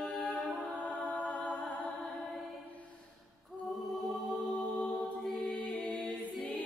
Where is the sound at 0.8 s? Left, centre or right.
Left.